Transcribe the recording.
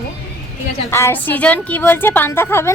ঠিক আছে। আর সৃজন কি বলছে, পান্তা খাবে?